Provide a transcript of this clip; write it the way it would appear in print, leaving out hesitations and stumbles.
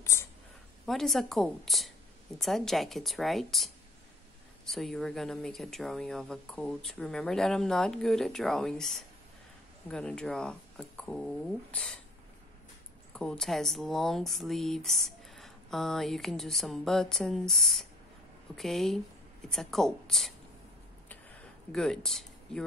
What is a coat? It's a jacket, right? So you are gonna make a drawing of a coat. Remember that I'm not good at drawings. I'm gonna draw a coat. Coat has long sleeves. You can do some buttons. Okay, it's a coat. Good. You